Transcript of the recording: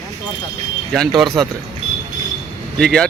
8 ವರ್ಷ ಆತ್ರಿ. ಈಗ.